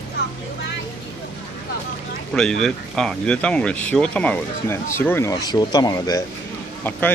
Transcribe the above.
これゆで卵に塩卵ですね。白いのは塩卵で、赤い。